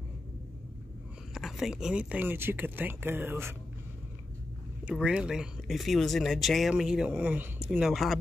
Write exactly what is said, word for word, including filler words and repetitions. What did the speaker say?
I think anything that you could think of. Really, if you was in a jam and you don't want to, you know, hobby.